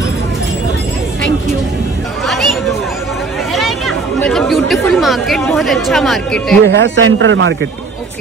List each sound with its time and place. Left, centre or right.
2.2 s a sound: centre
3.5 s chatter: centre
6.6 s a man's voice: right